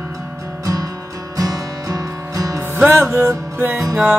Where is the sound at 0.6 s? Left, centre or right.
Right.